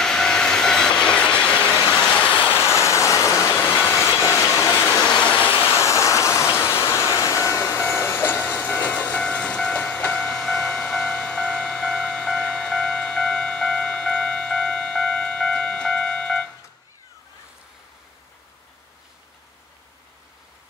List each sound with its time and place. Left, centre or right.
0.0 s train: centre
2.0 s vehicle: centre
2.8 s vehicle: left
3.5 s train: left
4.1 s a sound: left
5.0 s vehicle: centre
5.4 s vehicle: right
5.9 s vehicle: left
7.2 s train: left; by 16.4 s centre